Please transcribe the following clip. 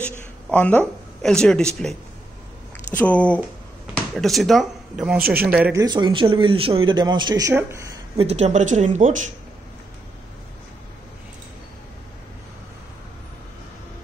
On the LCD display. So let us see the demonstration directly. So initially we will show you the demonstration with the temperature input.